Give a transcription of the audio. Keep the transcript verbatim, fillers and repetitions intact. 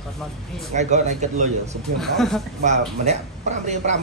គាត់មកសម្ភាស ថ្ងៃក្រោយឯងគិតលុយសម្ភាសម្ដងបាទម្នាក់ប្រាំរៀលប្រាំ។